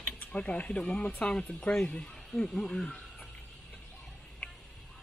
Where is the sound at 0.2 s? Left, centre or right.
Left.